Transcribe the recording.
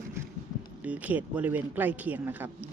หรือเขตบริเวณใกล้เคียงนะครับ